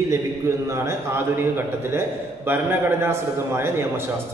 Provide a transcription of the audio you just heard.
ലഭിക്കുന്നതാണ് ആധുനിക ഘട്ടത്തിലെ ഭരണഘടനാശ്രിതമായ നിയമശാസ്ത്രം.